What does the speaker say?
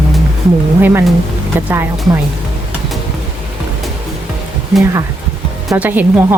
หมูให้มันกระจายออกหน่อย เนี่ยค่ะ เราจะเห็นหัวหอม